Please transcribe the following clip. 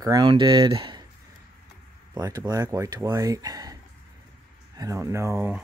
Grounded, black to black, white to white. I don't know.